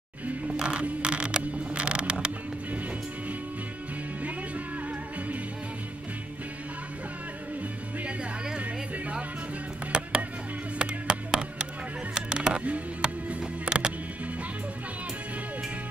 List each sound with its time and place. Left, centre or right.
0.6 s a sound: centre
9.9 s music: centre
13.4 s music: centre